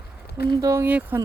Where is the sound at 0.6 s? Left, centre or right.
Right.